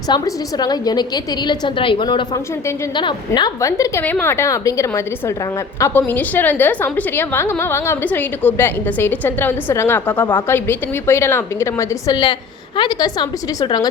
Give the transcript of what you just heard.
சாமுண்டீஸ்வரி சொல்கிறாங்க, எனக்கே தெரியல சந்திரா, இவனோட ஃபங்க்ஷன் தெரிஞ்சிருந்தா நான் வந்திருக்கவே மாட்டேன் அப்படிங்கிற மாதிரி சொல்கிறாங்க. அப்போ மினிஸ்டர் வந்து சாமுண்டீஸ்வரியா வாங்கம்மா வாங்க அப்படின்னு சொல்லிட்டு கூப்பிட இந்த சைடு சந்திரா வந்து சொல்கிறாங்க, அக்காக்கா வாக்கா இப்படியே திரும்பி போயிடலாம் அப்படிங்கிற மாதிரி சொல்ல, அதுக்கு சாமுண்டீஸ்வரி சொல்கிறாங்க,